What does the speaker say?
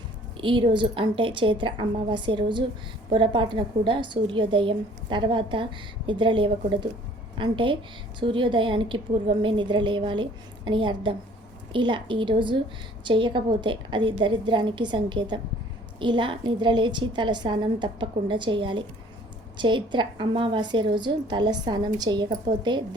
ఈరోజు అంటే చైత్ర అమావాస్య రోజు పొరపాటున కూడా సూర్యోదయం తర్వాత నిద్ర లేవకూడదు. అంటే సూర్యోదయానికి పూర్వమే నిద్ర లేవాలి అని అర్థం. ఇలా ఈరోజు చేయకపోతే అది దరిద్రానికి సంకేతం. ఇలా నిద్రలేచి తలస్నానం తప్పకుండా చేయాలి. చైత్ర అమావాస్య రోజు తలస్నానం చేయకపోతే.